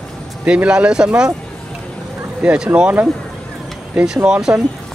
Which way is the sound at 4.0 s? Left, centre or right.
Centre.